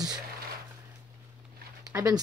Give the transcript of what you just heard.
I've been